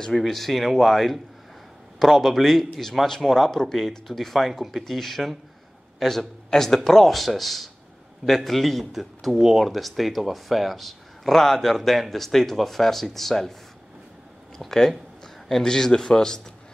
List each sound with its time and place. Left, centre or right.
0.2 s speech: centre
14.6 s a man's voice: centre